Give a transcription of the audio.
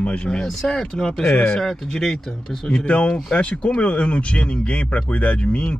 É certo, né? Uma pessoa certa, direita. Uma pessoa direita. Então, acho que como eu não tinha ninguém para cuidar de mim,